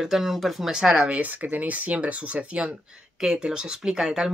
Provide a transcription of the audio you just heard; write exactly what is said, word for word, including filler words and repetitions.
Sobre todo en perfumes árabes, que tenéis siempre su sección que te los explica de tal